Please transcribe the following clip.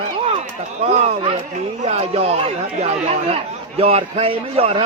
ตะกร้อเวทนี้อย่าหยอดนะครับ อย่าหยอดนะ หยอดใครไม่หยอดครับ